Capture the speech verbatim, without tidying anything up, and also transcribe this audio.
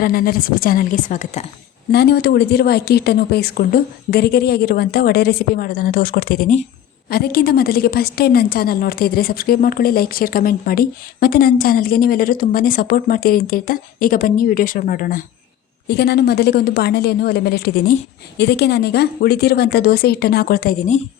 ನನ್ನ ರೆಸಿಪಿ ಚಾನಲ್ಗೆ ಸ್ವಾಗತ. ನಾನಿವತ್ತು ಉಳಿದಿರುವ ಅಕ್ಕಿ ಹಿಟ್ಟನ್ನು ಉಪಯೋಗಿಸಿಕೊಂಡು ಗರಿಗರಿಯಾಗಿರುವಂಥ ವಡೆ ರೆಸಿಪಿ ಮಾಡೋದನ್ನು ತೋರಿಸ್ಕೊಡ್ತಿದ್ದೀನಿ. ಅದಕ್ಕಿಂತ ಮೊದಲಿಗೆ ಫಸ್ಟ್ ಟೈಮ್ ನನ್ನ ಚಾನಲ್ ನೋಡ್ತಾ ಇದ್ದರೆ ಸಬ್ಸ್ಕ್ರೈಬ್ ಮಾಡ್ಕೊಳ್ಳಿ, like, share, comment ಮಾಡಿ. ಮತ್ತು ನನ್ನ ಚಾನಲ್ಗೆ ನೀವೆಲ್ಲರೂ ತುಂಬಾ ಸಪೋರ್ಟ್ ಮಾಡ್ತೀರಿ ಅಂತ ಹೇಳ್ತಾ ಈಗ ಬನ್ನಿ ವಿಡಿಯೋ ಶುರು ಮಾಡೋಣ. ಈಗ ನಾನು ಮೊದಲಿಗೆ ಒಂದು ಬಾಣಲೆಯನ್ನು ಒಲೆ ಮೇಲೆ ಇಟ್ಟಿದ್ದೀನಿ. ಇದಕ್ಕೆ ನಾನೀಗ ಉಳಿದಿರುವಂಥ ದೋಸೆ ಹಿಟ್ಟನ್ನು ಹಾಕೊಳ್ತಾ ಇದ್ದೀನಿ.